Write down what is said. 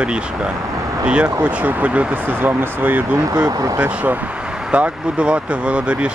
Доріжка. І я хочу поділитися з вами своєю думкою про те, що так будувати велодоріжки.